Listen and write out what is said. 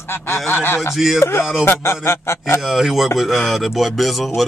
Yeah, that's my boy GS God Over Money. He worked with the boy Bizzle. What